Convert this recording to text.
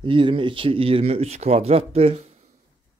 22-23 kvadratdır.